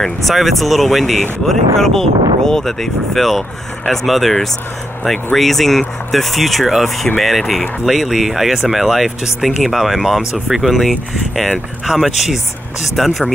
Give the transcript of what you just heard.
Sorry if it's a little windy. What an incredible role that they fulfill as mothers, like raising the future of humanity. Lately, I guess in my life, just thinking about my mom so frequently and how much she's just done for me.